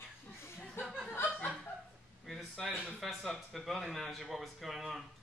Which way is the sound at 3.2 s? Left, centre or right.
Centre.